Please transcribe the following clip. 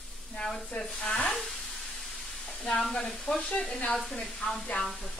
Now it says add. Now I'm going to push it, and now it's going to count down for